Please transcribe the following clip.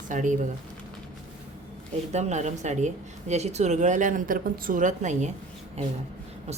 साडी बघा, एकदम नरम साडी आहे, म्हणजे अशी चुरगळल्यानंतर पण चुरत नाही आहे. हे बघा.